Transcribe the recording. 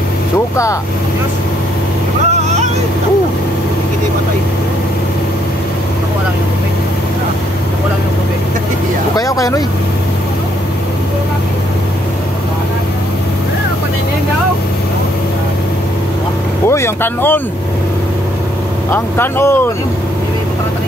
Suka. Hindi patay. Ako lang yung tubig. Ako lang yung tubig. Okay, okay, noy. Uy, ang kanon. Ang kanon.